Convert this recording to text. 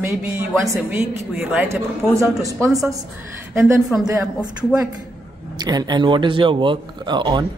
Maybe once a week we write a proposal to sponsors, and then from there I'm off to work. And what is your work on?